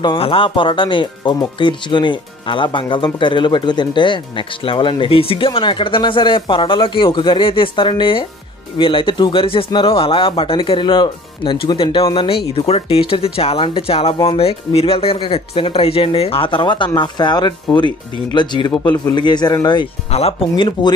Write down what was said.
అలా పరోటాని ఓ ముక్క ఇరుచుకుని అలా బంగాళదుంప కర్రీలో పెట్టుకుని తింటే నెక్స్ట్ లెవెల్ అండి. బేసిక్గా మనం ఎక్కడ తిన్నా సరే పరోటాలోకి ఒక కర్రీ అయితే ఇస్తారండి. వీళ్ళైతే 2 కర్రీస్ ఇస్తున్నారు. అలా బఠానీ కర్రీలో నంచుకుని తింటే ఉందండి. ఇది కూడా టేస్ట్ అయితే చాలా అంటే చాలా బాగుంది. మీరు వెళ్తే కనుక ఖచ్చితంగా ట్రై చేయండి. ఆ తర్వాత నా ఫేవరెట్ పూరి, దీంట్లో జీడిపప్పులు ఫుల్గా వేసారండి. అలా పొంగిన పూరి.